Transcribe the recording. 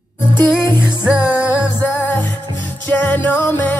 Deserves a gentleman.